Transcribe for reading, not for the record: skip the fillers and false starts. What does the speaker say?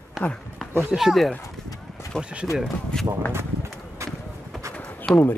Guarda, posti a sedere. Posti a sedere. No, eh. Sono numeri.